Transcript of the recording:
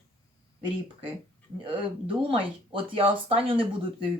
Ріпки. Думай, от я останню не буду тобі.